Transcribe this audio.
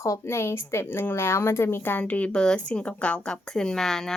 ครบใน step หนึ่งแล้ว มันจะมีการ rebirth สิ่งเก่าๆกลับคืนมานะ